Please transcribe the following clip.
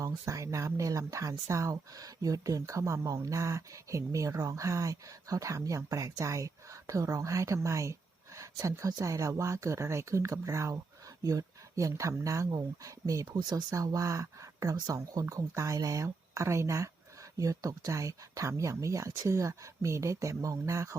องสายน้ำในลำธารเศร้า ยศเดินเข้ามามองหน้า เห็นเมย์ร้องไห้ เขาถามอย่างแปลกใจ เธอร้องไห้ทำไม ฉันเข้าใจแล้วว่าเกิดอะไรขึ้นกับเรา ยศยังทำหน้างง เมย์พูดเศร้าๆว่า เราสองคนคงตายแล้ว อะไรนะ ยศตกใจถามอย่างไม่อยากเชื่อ เมย์ได้แต่มองหน้าเขา